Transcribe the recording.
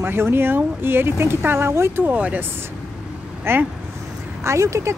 Uma reunião e ele tem que estar lá 8 horas, né? Aí o que que